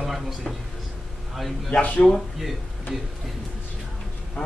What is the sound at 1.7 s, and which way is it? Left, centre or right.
Speech, left.